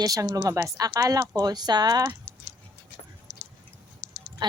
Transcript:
Siyang lumabas. Akala ko sa